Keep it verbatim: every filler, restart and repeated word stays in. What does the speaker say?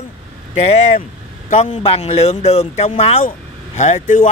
Trẻ em, cân bằng lượng đường trong máu, hệ tiêu hóa.